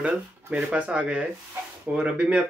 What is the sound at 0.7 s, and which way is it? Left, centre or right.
Speech, right.